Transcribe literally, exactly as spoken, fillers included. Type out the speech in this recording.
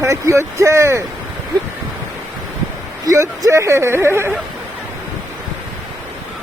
কি হচ্ছে? কি হচ্ছে?